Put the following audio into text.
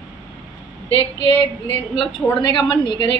देख के मतलब छोड़ने का मन नहीं करेगा।